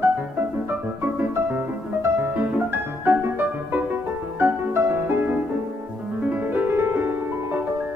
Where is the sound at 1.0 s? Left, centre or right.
Right.